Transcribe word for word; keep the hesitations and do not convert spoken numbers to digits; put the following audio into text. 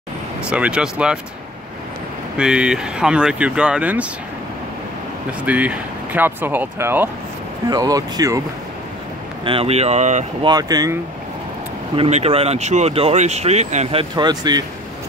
So we just left the Hamarikyu Gardens. This is the Capsule Hotel, a little cube. And we are walking. We're gonna make a right on Chuo-dori Street and head towards the